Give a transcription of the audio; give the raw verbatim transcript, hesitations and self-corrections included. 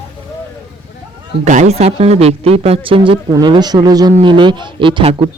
Guys, আপনারা দেখতেই পাচ্ছেন যে পনেরো ষোলো জন মিলে এই ঠাকুর।